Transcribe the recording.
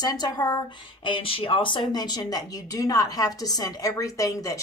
Send to her. And she also mentioned that you do not have to send everything that